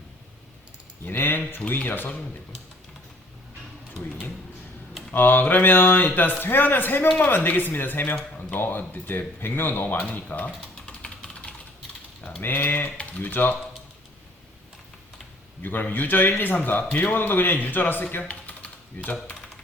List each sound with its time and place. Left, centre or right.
1.0 s a man's voice: left
5.1 s a man's voice: left
10.0 s speech: left
10.8 s typing: centre
12.4 s a man's voice: left
15.6 s a man's voice: left
18.2 s typing: left